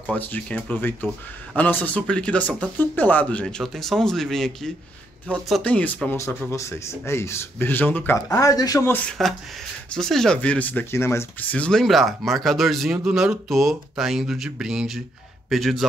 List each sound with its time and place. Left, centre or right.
0.0 s speech: left
3.6 s speech: centre
5.6 s speech: left
6.1 s speech: left
7.5 s speech: left
8.3 s speech: left
9.2 s speech: centre
10.3 s speech: centre
10.9 s speech: left
11.3 s speech: left
11.7 s speech: centre
15.5 s speech: centre